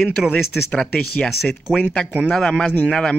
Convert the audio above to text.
Dentro de esta estrategia se cuenta con nada más ni nada